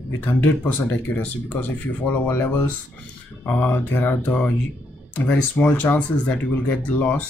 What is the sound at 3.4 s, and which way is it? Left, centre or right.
Speech, left.